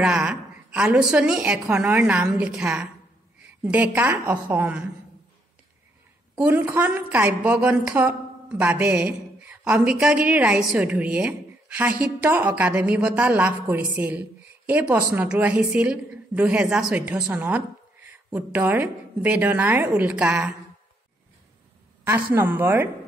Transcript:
কৰা আলোচনী এখনৰ নাম লিখা। ডেকা অসম। কোনখন কাব্যগ্ৰন্থ বাবে অম্বিকাগিৰি ৰায়চৌধুৰীয়ে সাহিত্য অকাডেমী বঁটা লাভ কৰিছিল? এই প্ৰশ্নটো আহিছিল 2014 চনত। উত্তৰ, বেদনাৰ উল্কা। 8 নম্বৰ।